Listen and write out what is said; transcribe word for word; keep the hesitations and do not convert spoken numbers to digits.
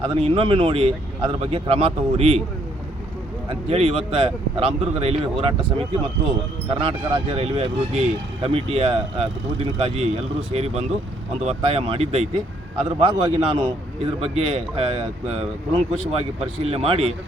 ಅದನ್ನು ಇನ್ನೊಮ್ಮೆ ನೋಡಿ ಅದ್ರ ಬಗ್ಗೆ ಕ್ರಮ ತಗೋರಿ ಅಂಥೇಳಿ ಇವತ್ತು ರಾಮದುರ್ಗ ರೈಲ್ವೆ ಹೋರಾಟ ಸಮಿತಿ ಮತ್ತು ಕರ್ನಾಟಕ ರಾಜ್ಯ ರೈಲ್ವೆ ಅಭಿವೃದ್ಧಿ ಕಮಿಟಿಯ ಆ, ಕುತುಬುದ್ದೀನ್ ಕಾಜಿ ಎಲ್ಲರೂ ಸೇರಿ ಬಂದು ಒಂದು ಒತ್ತಾಯ ಮಾಡಿದ್ದೈತಿ. ಅದ್ರ ಭಾಗವಾಗಿ ನಾನು ಇದ್ರ ಬಗ್ಗೆ ಆ, ಕೂಲಂಕುಷವಾಗಿ ಪರಿಶೀಲನೆ ಮಾಡಿ.